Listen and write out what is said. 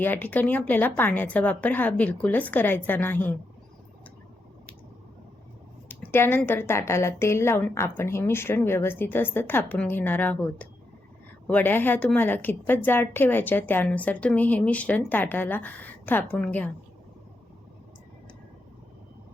या ठिकाणी आपल्याला पाण्याचा वापर हा बिलकुलच करायचा नाही. त्यानंतर ताटाला तेल लावून आपण हे मिश्रण व्यवस्थित असं थापून घेणार आहोत. वड्या ह्या तुम्हाला कितपत जाड ठेवायच्या त्यानुसार तुम्ही हे मिश्रण ताटाला थापून घ्या.